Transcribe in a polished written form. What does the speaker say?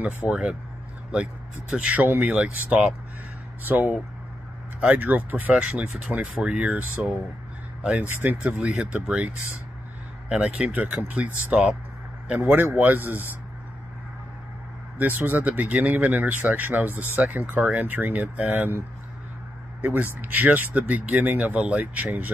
The forehead, like to show me, like, stop. So I drove professionally for 24 years, so I instinctively hit the brakes and I came to a complete stop. And what it was is, this was at the beginning of an intersection. I was the second car entering it, and it was just the beginning of a light change.